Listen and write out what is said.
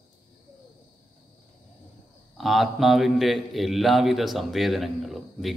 ആത്മാവിന്റെ എല്ലാവിധ സംവേദനങ്ങളും.